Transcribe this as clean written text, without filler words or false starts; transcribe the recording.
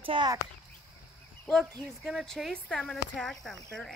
Attack. Look, he's gonna chase them and attack them. They're